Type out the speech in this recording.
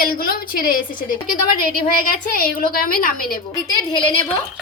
তেলগুলো ছেড়ে এসেছে দেখুন, কিন্তু আমার রেডি হয়ে গেছে। এইগুলোকে আমি নামিয়ে নেব, দিতে ঢেলে নেব।